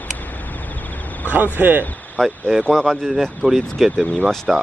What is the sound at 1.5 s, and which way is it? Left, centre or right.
Speech, right.